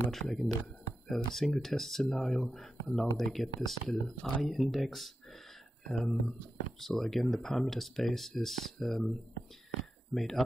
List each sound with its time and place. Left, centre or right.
0.1 s speech: centre
10.1 s speech: centre